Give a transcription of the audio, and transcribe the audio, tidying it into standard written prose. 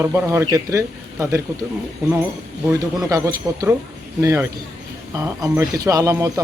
সরবরাহের ক্ষেত্রে তাদের কোনো বৈধ কোনো কাগজপত্র নেই আর কি। আমরা কিছু আলামত।